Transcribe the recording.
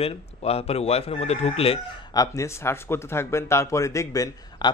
তারপরে ওয়াইফাইয়ের মধ্যে ঢুকলে আপনি সার্চ করতে থাকবেন, তারপরে দেখবেন।